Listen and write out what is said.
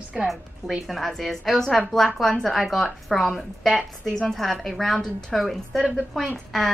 Just gonna leave them as is. I also have black ones that I got from Betts. These ones have a rounded toe instead of the point,